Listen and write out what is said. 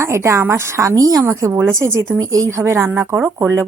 এটা আমার স্বামীই আমাকে বলেছে যে তুমি এইভাবে রান্না করো, করলে।